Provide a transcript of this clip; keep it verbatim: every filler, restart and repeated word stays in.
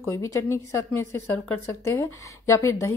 कोई भी चटनी के साथ में इसे सर्व कर सकते हैं या फिर दही।